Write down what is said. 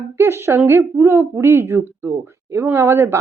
ভাগ্যের সঙ্গে পুরোপুরি যুক্ত এবং আমাদের।